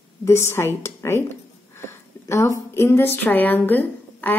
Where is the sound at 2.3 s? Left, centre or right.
Left.